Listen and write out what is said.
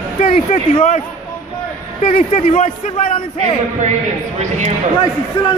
50-50, Royce. 50-50, Royce. Sit right on his head. Amber Cravens, where's Amber? Royce, sit on